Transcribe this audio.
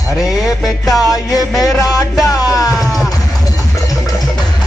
अरे बेटा, ये मेरा अड्डा.